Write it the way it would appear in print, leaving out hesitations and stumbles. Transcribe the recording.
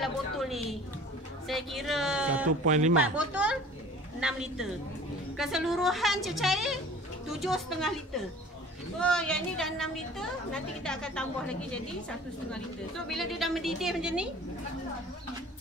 Botol ni saya kira 1.5. 4 botol 6 liter. Keseluruhan cecair 7.5 liter. So yang ni dah 6 liter, nanti kita akan tambah lagi jadi 1.5 liter. So bila dia dah mendidih macam ni,